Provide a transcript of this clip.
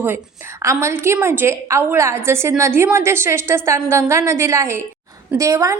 होय. आमलकी म्हणजे आवळा. जसे नदीमध्ये श्रेष्ठ स्थान गंगा नदीला आहे. देवाने.